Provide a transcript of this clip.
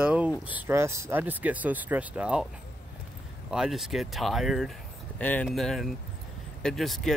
So stressed. I just get so stressed out. I just get tired, and then it just